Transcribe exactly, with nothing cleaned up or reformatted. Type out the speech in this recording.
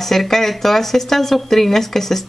Acerca de todas estas doctrinas que se